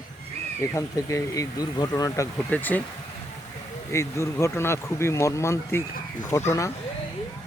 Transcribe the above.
এখান থেকে এই দুর্ঘটনাটা ঘটেছে। এই দুর্ঘটনা খুবই মর্মান্তিক ঘটনা।